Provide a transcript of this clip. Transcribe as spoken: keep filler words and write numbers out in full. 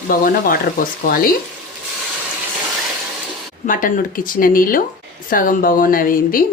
బగోన water పోసుకోవాలి. Mutton ఉడికించిన నీళ్ళు సగం బగోన అయింది.